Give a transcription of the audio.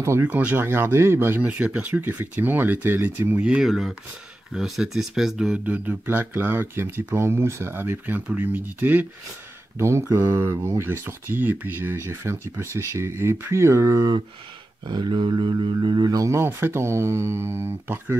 Entendu, quand j'ai regardé, eh ben, je me suis aperçu qu'effectivement, elle était mouillée. Cette espèce de plaque là, qui est un petit peu en mousse, avait pris un peu l'humidité. Donc, bon, je l'ai sortie et puis j'ai fait un petit peu sécher. Et puis, le lendemain, en fait, par